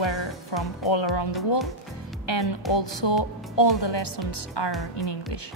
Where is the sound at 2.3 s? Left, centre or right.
Left.